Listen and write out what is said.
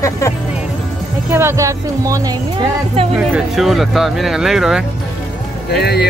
Es que va a quedar sin money. Mira, qué chulo está. Miren el negro, ¿eh?